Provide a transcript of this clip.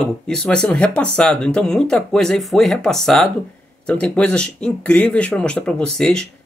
Isso vai sendo repassado. Então muita coisa aí foi repassado. Então tem coisas incríveis para mostrar para vocês.